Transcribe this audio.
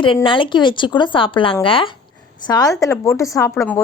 2 நாளைக்கு வச்சு கூட சாப்பிட்லாங்க. சாதத்தில் போட்டு சாப்பிடும்போது.